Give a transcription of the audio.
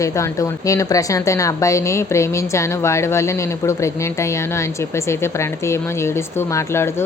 అయితే అంటూ ఉంటాడు. నేను ప్రశాంత్ అనే అబ్బాయిని ప్రేమించాను, వాడి వల్ల నేను ఇప్పుడు ప్రెగ్నెంట్ అయ్యాను అని చెప్పేసి అయితే ప్రణతి ఏమో ఏడుస్తూ మాట్లాడుతూ.